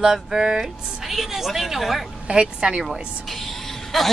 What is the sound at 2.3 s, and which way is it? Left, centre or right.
Speech, right.